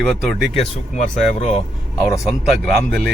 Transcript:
ಇವತ್ತು DK Shivakumar ಸಾಹೇಬರು ಅವರ ಸ್ವಂತ ಗ್ರಾಮದಲ್ಲಿ.